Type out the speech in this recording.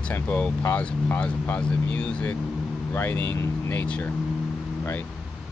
Tempo, positive, positive, positive music, writing, nature, right?